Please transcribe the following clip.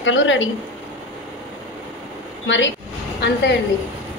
చెక్కలు రెడీ. మరి అంతే అండి.